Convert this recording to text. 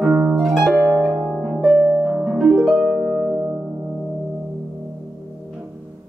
(no speech)